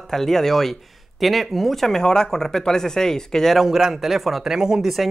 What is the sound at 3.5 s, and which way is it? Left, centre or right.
A man's voice, centre.